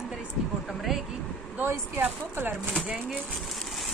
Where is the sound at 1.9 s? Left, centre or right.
Right.